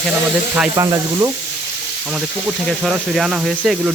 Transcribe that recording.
এখানে আমাদের থাই পাঙ্গাসগুলো আমাদের পুকুর থেকে সরাসরি আনা হয়েছে, এগুলো।